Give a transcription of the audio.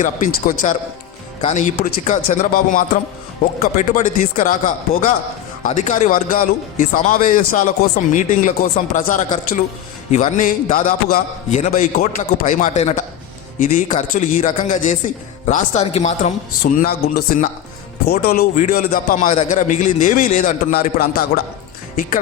రప్పించుకొచ్చారు. కానీ ఇప్పుడు చంద్రబాబు మాత్రం ఒక్క పెట్టుబడి తీసుకురాక పోగా అధికారి వర్గాలు ఈ సమావేశాల కోసం, మీటింగ్ల కోసం ప్రచార ఖర్చులు ఇవన్నీ దాదాపుగా 80 కోట్లకు పైమాటేనట. ఇది ఖర్చులు ఈ రకంగా చేసి రాష్ట్రానికి మాత్రం సున్నా గుండు సున్నా. ఫోటోలు వీడియోలు తప్ప మా దగ్గర మిగిలింది ఏమీ లేదంటున్నారు ఇప్పుడు అంతా కూడా. ఇక్కడ.